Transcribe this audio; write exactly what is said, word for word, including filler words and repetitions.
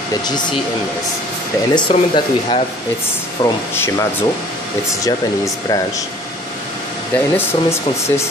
The G C M S. The instrument that we have, it's from Shimadzu, it's Japanese branch. The instruments consist